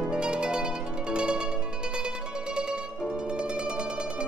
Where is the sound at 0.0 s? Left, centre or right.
Centre.